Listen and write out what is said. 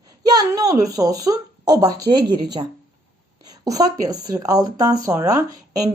Yani ne olursa olsun o bahçeye gireceğim. Ufak bir ısırık aldıktan sonra.